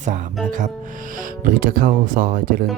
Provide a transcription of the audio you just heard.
3 นะครับ หรือจะเข้าซอยเจริญ